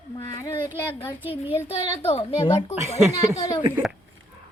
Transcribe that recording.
મારો એટલે ઘરથી મિલતો નતો, મેં બટકું ભરીને આવતો રહ્યો.